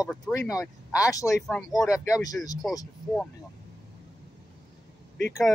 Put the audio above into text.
Over 3 million. Actually, from Horde FW says it's close to 4 million. Because